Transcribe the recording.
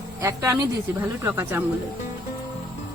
একটা আমি দিয়েছি, ভালো টক আছে আমগুলো।